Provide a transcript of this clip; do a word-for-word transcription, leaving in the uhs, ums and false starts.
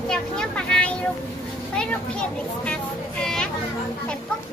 ចាំខ្ញុំបង្ហាញរូបពេលរូបភាពនេះស្អាតស្អាតតែពុក។